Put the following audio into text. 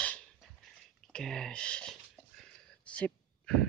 Guys. Sip.